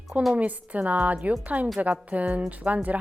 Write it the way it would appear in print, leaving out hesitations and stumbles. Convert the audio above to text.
이코노미스트나 뉴욕타임즈 같은 주간지를.